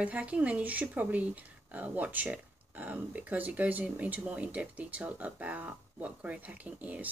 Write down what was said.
Hacking, then you should probably watch it because it goes into more in-depth detail about what growth hacking is.